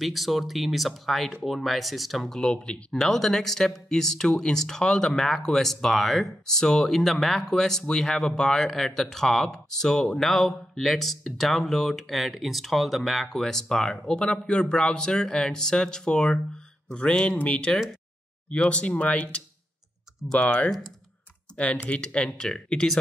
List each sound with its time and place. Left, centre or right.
0.0 s speech: centre